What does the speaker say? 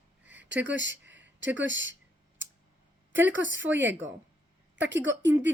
Czegoś tylko swojego, takiego.